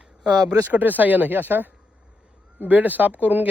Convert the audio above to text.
Brush cutter साह्यानं ही अशा bed साफ करून.